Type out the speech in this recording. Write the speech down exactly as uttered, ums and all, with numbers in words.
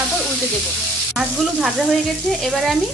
তারপর উল্টে দেব। মাছগুলো ভাজা হয়ে গেছে, এবারে আমি।